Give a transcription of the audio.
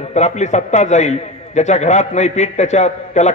तर आपली सत्ता जाईल. ज्याच्या घरात नाही पीठ त्याला.